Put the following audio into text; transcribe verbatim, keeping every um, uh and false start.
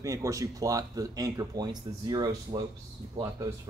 Me. Of course, you plot the anchor points, the zero slopes. You plot those.